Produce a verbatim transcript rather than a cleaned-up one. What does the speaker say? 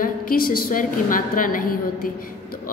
किस स्वर की मात्रा नहीं होती? तो।